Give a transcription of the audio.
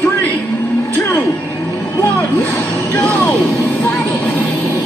3, 2, 1, go! Got it!